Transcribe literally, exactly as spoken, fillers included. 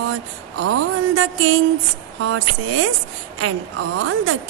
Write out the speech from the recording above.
All the king's horses and all the